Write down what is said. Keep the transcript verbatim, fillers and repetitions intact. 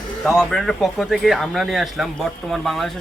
দাওয়া ব্র্যান্ডের পক্ষ থেকে আমরা নিয়ে আসলাম বর্তমান বাংলাদেশের।